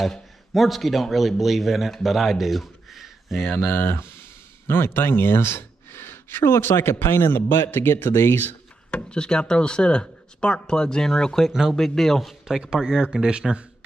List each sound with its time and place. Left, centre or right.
0.0 s a man's voice: centre
3.4 s speech: left
7.5 s speech: left
8.9 s a man's voice: left; by 12.4 s centre
12.4 s speech: centre